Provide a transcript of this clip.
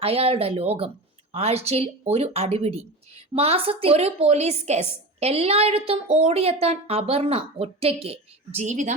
അയാളുടെ ലോകം. ആഴ്ചയിൽ ഒരു അടിപിടി, മാസത്തിൽ ഒരു പോലീസ് കേസ്. എല്ലായിടത്തും ഓടിയെത്താൻ അപർണ ഒറ്റയ്ക്ക്. ജീവിതം.